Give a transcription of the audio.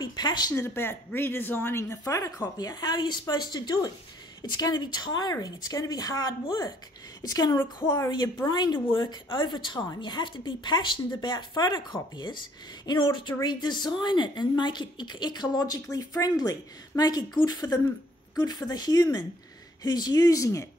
Be passionate about redesigning the photocopier, how are you supposed to do it? It's going to be tiring. It's going to be hard work. It's going to require your brain to work overtime. You have to be passionate about photocopiers in order to redesign it and make it ecologically friendly, make it good for the human who's using it.